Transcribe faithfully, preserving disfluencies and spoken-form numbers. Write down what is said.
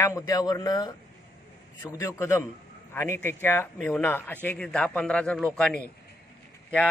या मुद्द्यावरनं सुखदेव कदम आणि त्याच्या मेहुणा असे एक दहा पंधरा जण लोकांनी त्या.